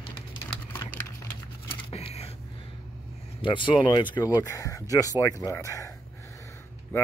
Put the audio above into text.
That solenoid's going to look just like that.